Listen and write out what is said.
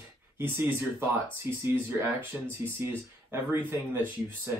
He sees your thoughts. He sees your actions. He sees everything that you say.